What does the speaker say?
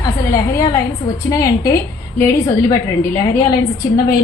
అసలు లెహరియా లైన్స్ వచ్చినాయంటే ladies వదిలిపెట్టరండి. Leheriya lines చిన్నవైనా.